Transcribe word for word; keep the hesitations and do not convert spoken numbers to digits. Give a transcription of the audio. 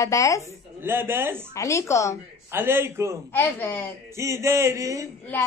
لاباس. لاباس. عليكم. عليكم. Evet. كي دايرين؟ لا.